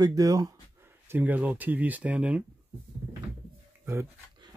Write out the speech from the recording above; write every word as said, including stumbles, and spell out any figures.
Big deal. It's even got a little T V stand in it. But